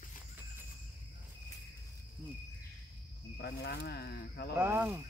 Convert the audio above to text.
ប្រឹងឡើងណាខាឡូ។ ប្រឹង។